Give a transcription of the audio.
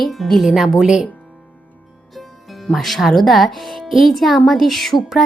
দিলে না বলে। মা সারদা এই যে আমাদের।